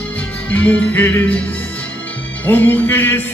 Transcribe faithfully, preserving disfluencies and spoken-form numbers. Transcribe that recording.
Mujeres, oh mujeres.